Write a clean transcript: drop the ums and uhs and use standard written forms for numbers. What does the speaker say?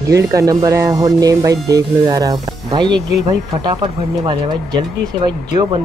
Guild का number है और नेम भाई देख लो यार आप। भाई ये गिल्ड भाई फटाफट भरने वाले हैं भाई, जल्दी से भाई जो बंदा।